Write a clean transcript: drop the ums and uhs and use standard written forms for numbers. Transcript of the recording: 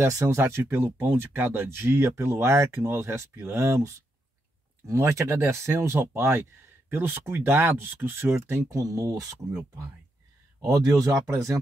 Agradecemos a Ti pelo pão de cada dia, pelo ar que nós respiramos. Nós te agradecemos, ó Pai, pelos cuidados que o Senhor tem conosco, meu Pai. Ó Deus, eu apresento